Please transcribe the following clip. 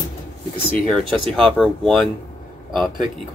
You can see here, Chessie Hopper, one pick equals.